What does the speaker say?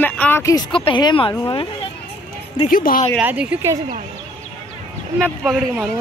मैं आके इसको पहले मारूंगा। मैं देखियो भाग रहा है, देखियो कैसे भाग रहा है, मैं पकड़ के मारूंगा।